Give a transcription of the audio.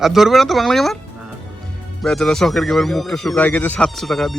আর ধরবে না তো বাংলা গেমার? বেচারা শখের গেমার মুখটা শুকায় গেছে 700 টাকা দিয়ে।